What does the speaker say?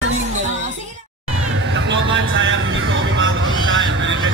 Oo, sige. Tacloban, sayang hindi po kami makakapunta.